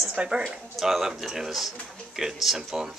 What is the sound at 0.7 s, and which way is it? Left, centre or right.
A woman's voice, centre.